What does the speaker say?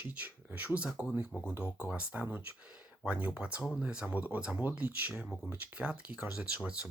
Sióstr zakonnych, mogą dookoła stanąć, ładnie opłacone, zamodlić się, mogą być kwiatki, każdy trzymać sobie.